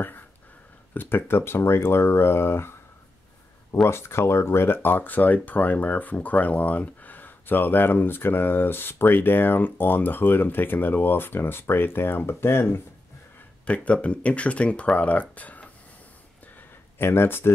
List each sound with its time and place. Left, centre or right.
0.9 s speech: left
3.8 s speech: left
13.8 s speech: centre
17.0 s speech: left